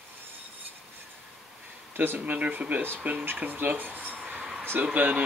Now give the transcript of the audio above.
Doesn't matter if a bit of sponge comes off, because it'll burn.